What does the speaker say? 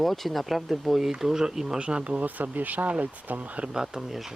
Naprawdę było jej dużo i można było sobie szaleć z tą herbatą jeżówkową.